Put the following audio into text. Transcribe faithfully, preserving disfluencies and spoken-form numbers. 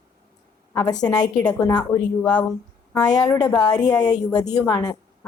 അവശനായി കിടക്കുന്ന ഒരു യുവാവും അയാളുടെ ഭാര്യയായ യുവതിയുമാണ്.